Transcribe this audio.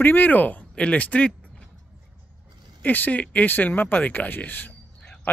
Primero, el street, ese es el mapa de calles.